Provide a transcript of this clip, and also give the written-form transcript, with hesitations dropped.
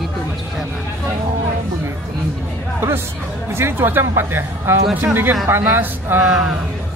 Itu maksud saya, Pak. Oh, begitu. Terus di sini cuaca 4 ya? Cuaca musim dingin, 4, panas.